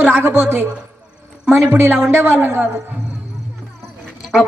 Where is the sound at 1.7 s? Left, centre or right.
Right.